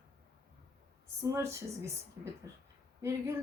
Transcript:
Sınır çizgisi gibidir. Virgül.